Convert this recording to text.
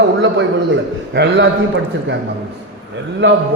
உள்ளே போய் விழுகலை, எல்லாத்தையும் படிச்சிருக்காங்க அவங்க. எல்லா.